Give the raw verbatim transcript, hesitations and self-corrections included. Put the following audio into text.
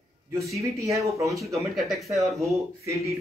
जो सी V T है, वो प्रोविंशियल गवर्नमेंट का टैक्स है और वो सेल डीड।